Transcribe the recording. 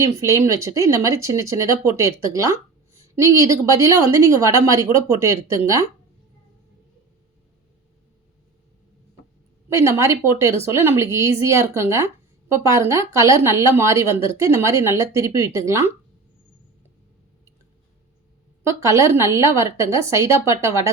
Flame வச்சுட்டு இந்த மாதிரி சின்ன சின்னதாக போட்டு எடுத்துக்கலாம். நீங்கள் இதுக்கு பதிலாக வந்து நீங்கள் வடை மாதிரி கூட போட்டு எடுத்துங்க. இப்போ இந்த மாதிரி போட்டு எடுக்க சொல்ல நம்மளுக்கு ஈஸியாக இருக்குங்க. இப்போ பாருங்கள், கலர் நல்லா மாறி வந்திருக்கு. இந்த மாதிரி நல்லா திருப்பி விட்டுக்கலாம். இப்போ கலர் நல்லா வரட்டுங்க. சைதாப்பேட்டை வடை.